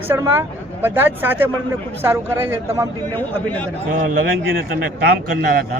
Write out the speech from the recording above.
શિક્ષણમાં બધા જ સાથે મળીને ખૂબ સારું કરે છે. તમામ ટીમને હું અભિનંદન આપું. તો લવિંગજીને તમે કામ કરનારા.